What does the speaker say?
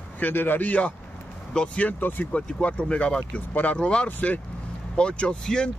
Generaría 254 megavatios para robarse 800.